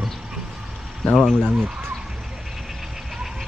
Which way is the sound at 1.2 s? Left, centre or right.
Left.